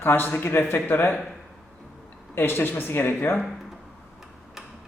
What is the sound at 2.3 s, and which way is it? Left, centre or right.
Speech, left.